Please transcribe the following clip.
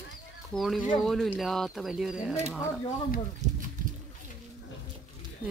കോണി പോലും ഇല്ലാത്ത വലിയൊരു ഏർമാടം.